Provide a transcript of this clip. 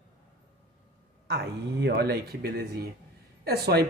Aí, olha aí que belezinha. É só ir.